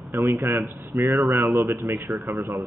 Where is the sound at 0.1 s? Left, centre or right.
Right.